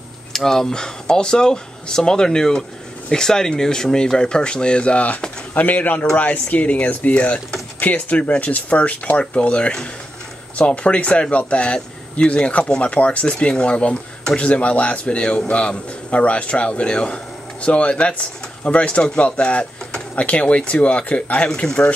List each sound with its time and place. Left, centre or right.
0.3 s speech: centre